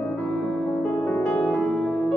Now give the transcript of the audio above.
(no speech)